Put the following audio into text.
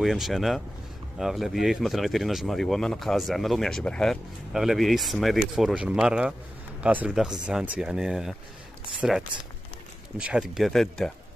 Amcan-a, aɣlabiya aytmatneɣ itirin ajemmaḍ i waman, qa zeɛma ad awem-yeɛjeb rḥar. Aɣlabiya yessma i d-yetfurrujen marra, qa-s rebda xezzant, yeɛni, sselɛet mecḥal tegga tadda.